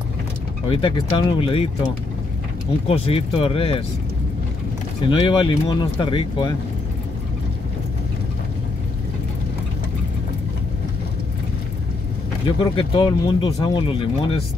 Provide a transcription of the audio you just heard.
Ahorita que está nubladito, un cocidito de res. Si no lleva limón no está rico, ¿eh? Yo creo que todo el mundo usamos los limones.